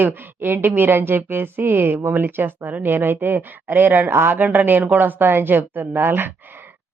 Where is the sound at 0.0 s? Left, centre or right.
Right.